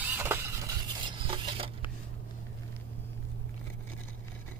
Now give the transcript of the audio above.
(no speech)